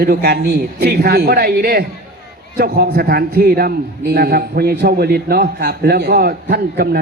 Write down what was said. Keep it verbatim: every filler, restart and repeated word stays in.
ฤดูกาลนี้ ที่ขาดก็ได้อีกเด้ เจ้าของสถานที่ดำนะครับพญชาวลิตเนาะ ครับ แล้วก็ท่านกำนัน